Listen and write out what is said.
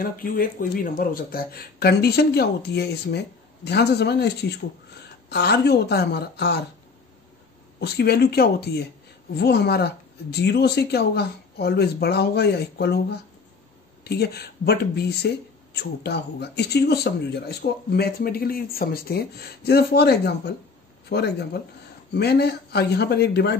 ना, क्यू एक कोई भी नंबर हो सकता है। कंडीशन क्या होती है इसमें, ध्यान से समझना इस चीज को। आर जो होता है हमारा, आर उसकी वैल्यू क्या होती है, वो हमारा जीरो से क्या होगा, ऑलवेज बड़ा होगा या इक्वल होगा, ठीक है, बट बी से छोटा होगा। इस चीज को समझो जरा, इसको मैथमेटिकली समझते हैं। जैसे फॉर एग्जाम्पल मैंने यहाँ पर एक डिवाइड।